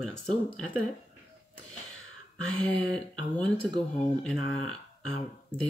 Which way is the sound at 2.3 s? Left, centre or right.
Centre.